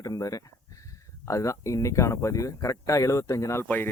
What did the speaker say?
இருந்தார். அதுதான் இன்றைக்கான பதிவு. கரெக்டாக 75 நாள் பயிர்.